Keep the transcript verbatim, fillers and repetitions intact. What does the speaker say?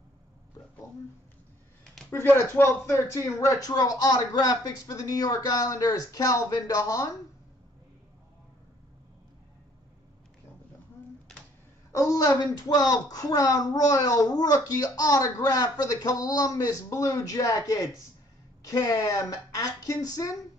Brett Bulmer. We've got a twelve thirteen retro autographics for the New York Islanders, Calvin DeHaan. Calvin DeHaan. eleven twelve Crown Royal rookie autograph for the Columbus Blue Jackets, Cam Atkinson.